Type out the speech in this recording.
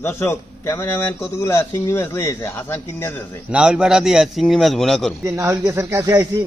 দর্শক, ক্যামেরাম্যান কতগুলা চিংড়ি মাছ লইয়েছে, হাসান কিনে দিয়েছে। নাহল বাড়া দিয়া চিংড়ি মাছ ভুনা করবো। নাহল গাছের কাছে আইছি।